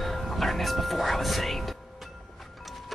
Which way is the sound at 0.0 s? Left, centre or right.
Centre.